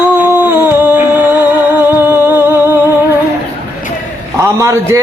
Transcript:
আমার যে।